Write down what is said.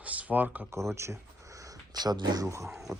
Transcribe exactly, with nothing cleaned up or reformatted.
Сварка, коротше, вся движуха. От.